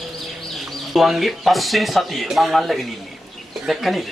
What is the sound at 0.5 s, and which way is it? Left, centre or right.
A man's voice, centre.